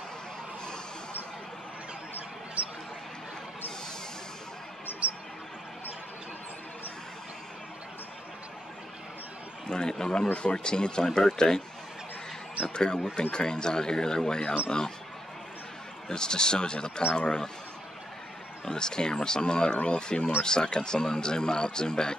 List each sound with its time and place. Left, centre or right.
2.6 s basketball bounce: right
5.0 s a sound: right
9.7 s speech: centre
12.6 s speech: centre
16.1 s speech: centre
18.7 s speech: centre